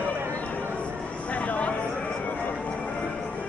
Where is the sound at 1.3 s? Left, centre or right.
Left.